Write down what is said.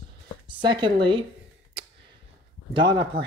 Secondly, Donna